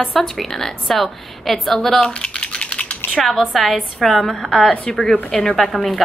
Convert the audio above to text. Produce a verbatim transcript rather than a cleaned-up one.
Has sunscreen in it. So it's a little travel size from uh, Supergoop and Rebecca Minkoff.